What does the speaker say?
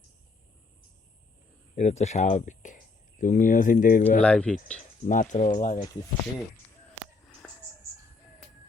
এটা তো স্বাভাবিক, তুমিও চিন্তা করবে। লাইভ হিট মাত্র লাগাইছিস।